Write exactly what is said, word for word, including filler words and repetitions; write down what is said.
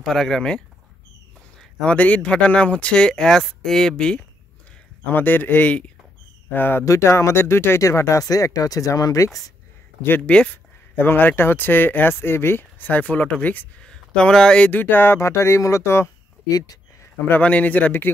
পাড়া গ্রামে। আমাদের ইট ভাটার নাম হচ্ছে S A B. আমাদের এই দুইটা আমাদের দুইটা ইটের ভাটা আছে, একটা হচ্ছে জামান bricks Z BF এবং আরেকটা হচ্ছে S A B Saiful auto bricks. তো আমরা এই দুইটা ভাটারই মূলত ইট আমরা বানিয়ে নিজেরা বিক্রি।